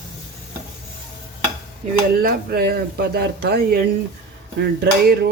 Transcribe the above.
ಇವೆಲ್ಲ ಪದಾರ್ಥ ಡ್ರೈ.